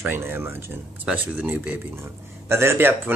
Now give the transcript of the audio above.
Train, I imagine, especially with the new baby now. But they'll be up when